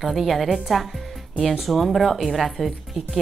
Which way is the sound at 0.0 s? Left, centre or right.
Centre.